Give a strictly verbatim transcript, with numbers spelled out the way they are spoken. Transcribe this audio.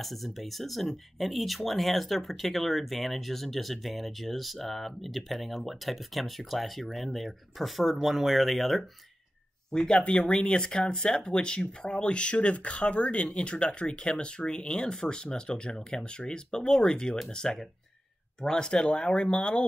Acids and bases, and, and each one has their particular advantages and disadvantages, um, depending on what type of chemistry class you're in. They're preferred one way or the other. We've got the Arrhenius concept, which you probably should have covered in introductory chemistry and first semester general chemistries, but we'll review it in a second. Bronsted-Lowry model,